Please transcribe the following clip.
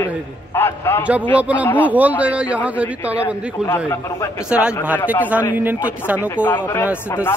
रहेगी। जब वो अपना मुंह खोल देगा, यहाँ से भी तालाबंदी खुल जाएगी। तो सर, आज भारतीय किसान यूनियन के किसानों को अपना सदस्य।